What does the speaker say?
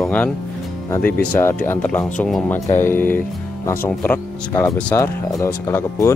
Nanti bisa diantar langsung memakai langsung truk skala besar atau skala kebun.